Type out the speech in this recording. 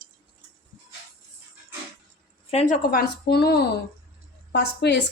Friends, ఒక 1 spoon పసుపు.